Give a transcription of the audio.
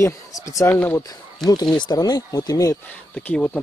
Специально вот внутренней стороны вот имеет такие вот.